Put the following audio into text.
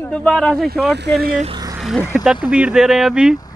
दोबारा से शॉट के लिए ये तकबीर दे रहे हैं अभी।